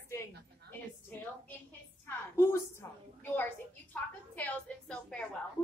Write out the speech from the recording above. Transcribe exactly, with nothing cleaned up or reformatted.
Sting. In his tail? In his tongue. Whose tongue? Yours, if you talk of tails, and so farewell.